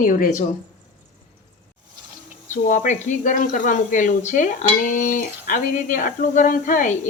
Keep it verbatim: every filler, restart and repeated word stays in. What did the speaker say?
રહેજો. જો, આપણે ઘી ગરમ કરવા મૂકેલું છે અને આવી રીતે આટલું ગરમ થાય.